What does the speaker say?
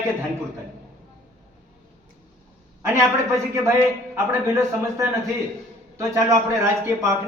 કે ધાનપુર તાલુકો. અને આપણે પછી કે ભાઈ આપણે ભીલો સમજતા નથી, તો ચાલો આપણે રાજકીય પાંખને.